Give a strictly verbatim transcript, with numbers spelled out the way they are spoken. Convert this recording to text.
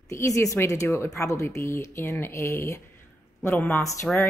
The easiest way to do it would probably be in a little moss terrarium.